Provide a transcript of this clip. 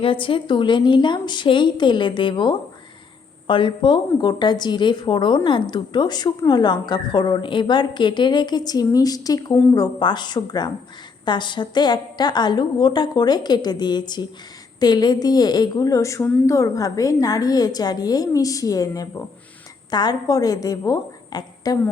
গেছে, তুলে নিলাম। সেই তেলে দেব অল্প গোটা জিরে ফোড়ন আর দুটো শুকনো লঙ্কা ফোড়ন। এবার কেটে রেখেছি মিষ্টি কুমড়ো 500 গ্রাম, তার সাথে একটা আলু গোটা করে কেটে দিয়েছি। তেলে দিয়ে এগুলো সুন্দরভাবে নাড়িয়ে চাড়িয়ে মিশিয়ে নেব। তারপরে দেব একটা।